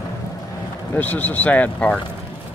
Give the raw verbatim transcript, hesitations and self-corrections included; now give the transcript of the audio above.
This is the sad part.